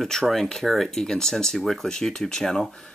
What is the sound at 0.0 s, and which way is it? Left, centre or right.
Speech, centre.